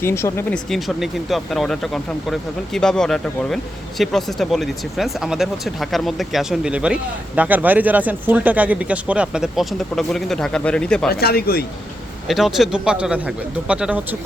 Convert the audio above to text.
Screenshot নেবেন, screenshot নিয়ে কিন্তু আপনারা অর্ডারটা কনফার্ম করে ফেলবেন। কীভাবে অর্ডারটা করবেন সেই প্রসেসটা বলে দিচ্ছি ফ্রেন্ডস। আমাদের হচ্ছে ঢাকার মধ্যে cash on delivery, ঢাকার বাইরে যারা আছেন ফুল টাকা আগে বিকাশ করে আপনাদের পছন্দের প্রোডাক্টগুলো কিন্তু ঢাকার বাইরে নিতে পারবেন। চাবি কই? এটা হচ্ছে দোপাট্টাটা থাকবে, দোপাট্টাটা হচ্ছে।